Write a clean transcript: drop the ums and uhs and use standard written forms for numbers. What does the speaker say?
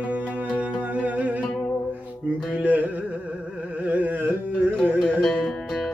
Güle.